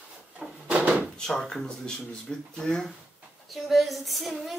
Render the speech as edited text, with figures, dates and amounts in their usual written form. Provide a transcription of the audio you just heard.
Çarkımızla işimiz bitti. Şimdi böyle.